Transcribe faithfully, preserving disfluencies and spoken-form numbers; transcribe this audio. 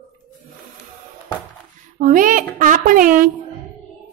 હવે આપણે.